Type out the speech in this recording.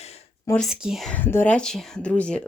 Морські. До речі, друзі,